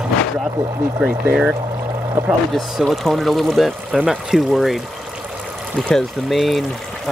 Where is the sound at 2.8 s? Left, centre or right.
Centre.